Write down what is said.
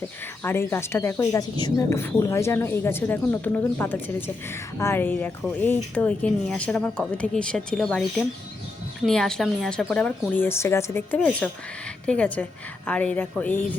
আর এই গাছটা দেখো, এই গাছে কি সুন্দর একটা ফুল হয় জানো। এই গাছে দেখো নতুন নতুন পাতা ছেড়েছে। আর এই দেখো, এই তো একে নিয়ে আসার আমার কবে থেকে ইচ্ছা ছিল বাড়িতে, নিয়ে আসলাম। নিয়ে আসার পরে আবার কুঁড়ি এসছে গাছে, দেখতে পেয়েছো? ঠিক আছে। আর এই দেখো, এই।